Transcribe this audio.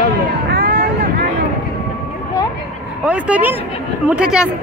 Oh, estoy bien, muchachas.